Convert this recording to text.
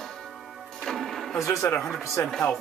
I was just at 100% health.